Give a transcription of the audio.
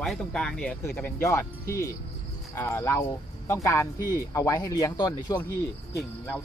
ไว้ตรงกลางเนี่ยคือจะเป็นยอดที่ เราต้องการที่เอาไว้ให้เลี้ยงต้นในช่วงที่กิ่งเรา